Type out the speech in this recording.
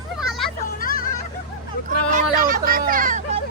उतरावा मला, उतरावा.